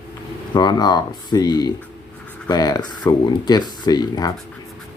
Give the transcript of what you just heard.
ร้อนออก48074นะครับ